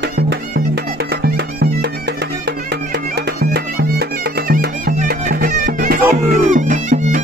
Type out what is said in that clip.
(no speech)